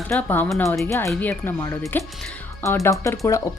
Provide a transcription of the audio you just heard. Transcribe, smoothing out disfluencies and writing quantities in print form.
ಭಾವನಾ ಅವರಿಗೆ IVFನ ಮಾಡೋದಕ್ಕೆ ಡಾಕ್ಟರ್ ಕೂಡ.